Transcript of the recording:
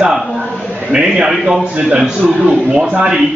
上每秒1公尺等速度，摩擦力。